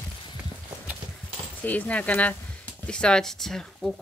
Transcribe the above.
So he's now going to decide to walk